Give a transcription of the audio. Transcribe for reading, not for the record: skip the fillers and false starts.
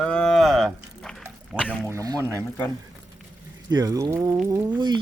อ หดน้ำมนต์น้ำมนต์ให้มันก่อน เหี้ย โอ้ย